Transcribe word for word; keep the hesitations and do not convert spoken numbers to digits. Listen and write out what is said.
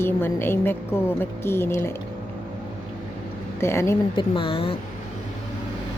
เหมือนไอ้แม็กโกแม็กกี้นี่แหละ แต่อันนี้มันเป็นหมา